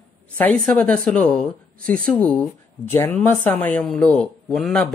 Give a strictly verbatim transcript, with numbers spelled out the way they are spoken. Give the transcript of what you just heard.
శైశవ దశలో శిశువు జన్మ సమయంలో ఉన్న.